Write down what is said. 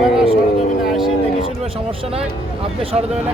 সরজমিনে আসি দেখে শুনবে, সমস্যা নাই। আপনি সরজমিনে।